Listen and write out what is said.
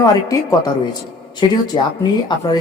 আরেকটি কথা রয়েছে, সেটি হচ্ছে আপনি আপনার